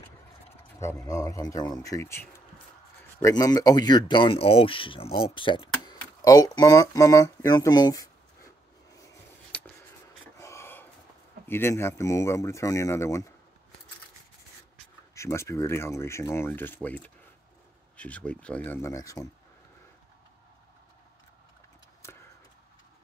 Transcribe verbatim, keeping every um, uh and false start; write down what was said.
Probably not if I'm throwing them treats. Right, Mama? Oh, you're done. Oh, she's, I'm all upset. Oh, Mama, Mama, you don't have to move. You didn't have to move. I would have thrown you another one. She must be really hungry. She normally just wait. She just waits until on the next one.